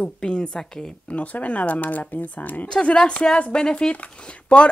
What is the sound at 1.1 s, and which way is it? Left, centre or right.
Speech, left.